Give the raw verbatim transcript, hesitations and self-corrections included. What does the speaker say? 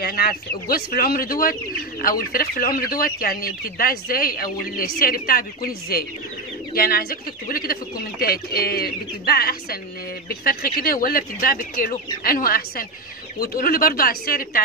يعني عارفه الجوز في العمر دوت أو الفراخ في العمر دوت يعني بتتباع إزاي أو السعر بتاعها بيكون إزاي. يعني عايزاكم تكتبوا لي كده في الكومنتات، بتتباع أحسن بالفرخ كده ولا بتتباع بالكيلو، انه أحسن، وتقولوا لي برده على السعر بتاع.